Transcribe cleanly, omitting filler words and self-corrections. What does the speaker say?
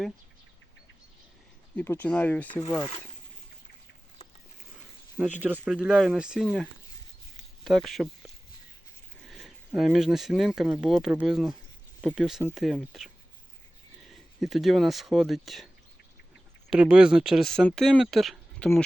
І починаю висівати. Значить, розподіляю насіння так, щоб між насінинками було приблизно по пів сантиметра. І тоді вона сходить приблизно через сантиметр, тому